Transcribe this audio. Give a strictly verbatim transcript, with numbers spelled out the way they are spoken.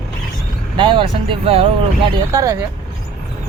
Driver સંદીપભાઈ હળવું હળવું ગાડી હકારે છે.